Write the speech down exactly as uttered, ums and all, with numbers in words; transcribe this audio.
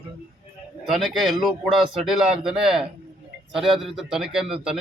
ತನಿಖೆ ಎಲ್ಲೂ ಕೂಡ ಸಡಿಲ ಆಗದೇ ಸರಿಯಾದ ರೀತಿ ತನಿಖೆ ತನಿಖೆ.